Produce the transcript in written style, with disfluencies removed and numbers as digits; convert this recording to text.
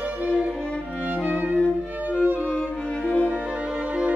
(no speech)